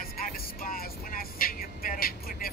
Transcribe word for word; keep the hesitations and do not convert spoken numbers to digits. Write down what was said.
I despise. When I see you better put that.